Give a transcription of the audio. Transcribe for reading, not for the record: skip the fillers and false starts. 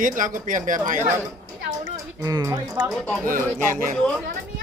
เราก็เปลี่ยนแบบใหม่แล้ว อืม เออแม่นแม่น